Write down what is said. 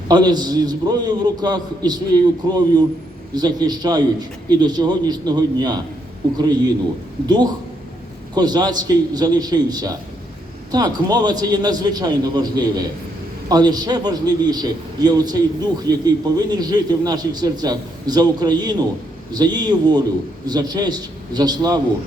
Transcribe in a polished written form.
Але зі зброєю в руках і своєю кров'ю захищають і до сьогоднішнього дня Україну. Дух козацький залишився. Так, мова це є надзвичайно важливе, але ще важливіше є оцей дух, який повинен жити в наших серцях за Україну, за її волю, за честь, за славу.